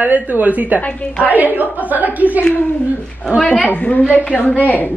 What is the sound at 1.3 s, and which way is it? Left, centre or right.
A man's voice, right.